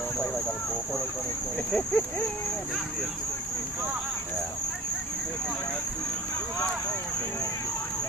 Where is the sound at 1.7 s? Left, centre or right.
Centre.